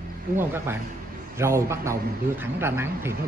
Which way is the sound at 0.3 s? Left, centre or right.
Right.